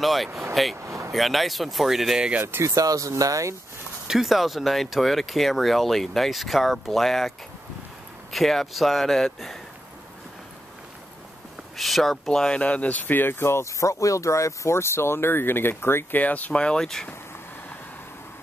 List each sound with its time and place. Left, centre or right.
0.0 s speech: centre
0.3 s speech: right
0.8 s a sound: right
1.1 s speech: centre
2.4 s speech: right
2.7 s speech: right
4.1 s speech: centre
11.7 s speech: centre; by 13.7 s left
13.7 s speech: left
16.2 s speech: left; by 17.1 s centre